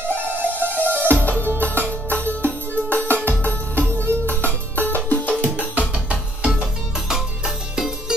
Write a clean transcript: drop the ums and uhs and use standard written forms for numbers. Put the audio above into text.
(no speech)